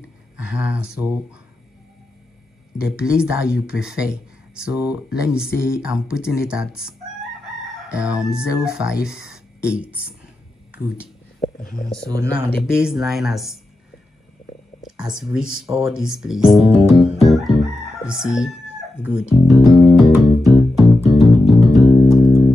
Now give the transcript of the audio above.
So the place that you prefer. So let me say I'm putting it at 058. Good. So now the bass line has reached all these places. You see, good.